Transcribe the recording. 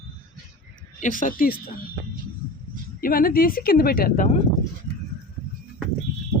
ఒకసారి తీస్తాను. ఇవన్నీ తీసి కింద పెట్టేద్దాము.